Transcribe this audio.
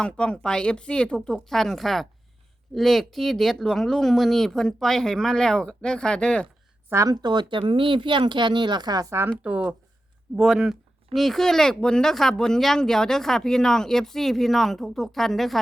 องป้องไป FC ทุกๆท่านค่ะ เลขที่เด็ดหลวงลุงมื้อนี้เพิ่นปล่อยให้มาแล้วเด้อค่ะเด้อสามตัวจะมีเพียงแค่นี้ล่ะค่ะสามตัว บน นี่คือเลขบนเด้อค่ะ บนอย่างเดียวเด้อค่ะ พี่น้อง FC พี่น้องทุกๆท่านเด้อค่ะ